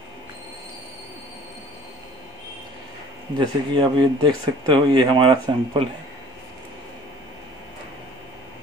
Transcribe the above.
जैसे कि आप ये देख सकते हो, ये हमारा सैंपल है।